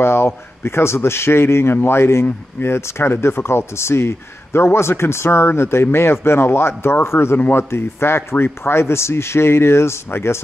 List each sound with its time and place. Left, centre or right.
0.0 s speech: left